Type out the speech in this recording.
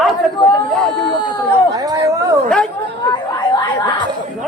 செத்து போயிட்டாங்க. ஐயோ, கத்துறீங்க. டேய்.